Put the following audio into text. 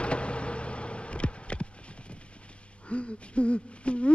(no speech)